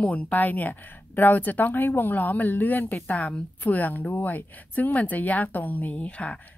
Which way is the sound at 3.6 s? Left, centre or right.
Left.